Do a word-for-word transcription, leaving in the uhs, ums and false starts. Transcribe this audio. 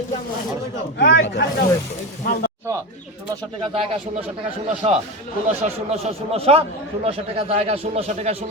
ষোলোশো টাকা জায়গা, ষোলোশো টাকা, ষোলোশো, ষোলোশো, ষোলোশো, ষোলোশো, ষোলোশো টাকা জায়গা, ষোলোশো টাকা।